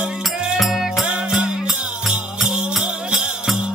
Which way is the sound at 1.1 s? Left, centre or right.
Centre.